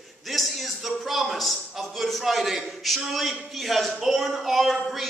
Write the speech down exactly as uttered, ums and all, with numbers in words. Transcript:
This is the promise of Good Friday. Surely he has borne our grief.